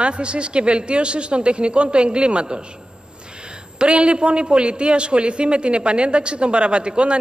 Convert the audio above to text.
Μάθησης και βελτίωσης των τεχνικών του εγκλήματος. Πριν λοιπόν η πολιτεία ασχοληθεί με την επανένταξη των παραβατικών